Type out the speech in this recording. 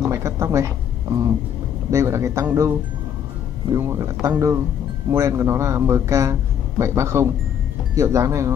Máy cắt tóc này, đây gọi là cái tăng đơ, đúng gọi là tăng đơ. Model của nó là MK730. Kiểu dáng này nó.